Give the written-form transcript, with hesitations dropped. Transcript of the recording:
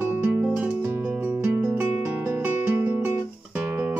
(no speech)